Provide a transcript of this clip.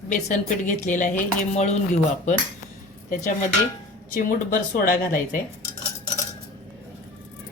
बेसन पीठ घेतलेलं आहे, हे मळून घेऊ आपण. त्याच्यामध्ये चिमूटभर सोडा घालायचा आहे.